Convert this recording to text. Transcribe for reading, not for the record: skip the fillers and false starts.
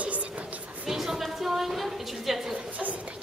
Mais ils sont partis en réunion. Et tu le dis à tout le monde.